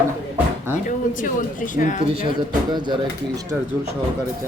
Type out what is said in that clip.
হ্যাঁ, এটা হচ্ছে 29,000 টাকা। যারা একটু স্টার ঝুল সহকারে।